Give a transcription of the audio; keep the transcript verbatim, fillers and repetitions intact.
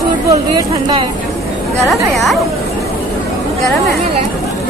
झूठ बोल रही है, ठंडा है। गरम है यार, गरम है।